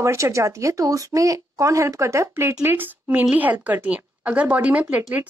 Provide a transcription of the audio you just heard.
Cover चढ़ जाती है, तो उसमें कौन हेल्प करता है? Platelets mainly help करती हैं। अगर बॉडी में प्लेटलेट्स